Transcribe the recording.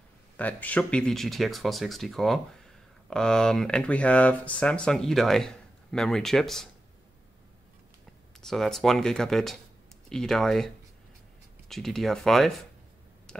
That should be the GTX 460 core. And we have Samsung eDiag memory chips. So that's 1 gigabit eDiag GDDR5.